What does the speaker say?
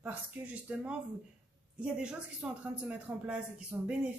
Parce que justement, il y a des choses qui sont en train de se mettre en place et qui sont bénéfiques.